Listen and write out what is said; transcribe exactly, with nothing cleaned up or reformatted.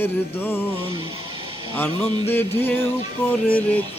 দল, আনন্দে ঢেউ করে রে।